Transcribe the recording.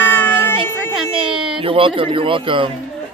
Thanks for coming. You're welcome. You're welcome.